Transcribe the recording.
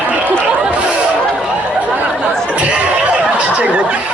진짜 이거.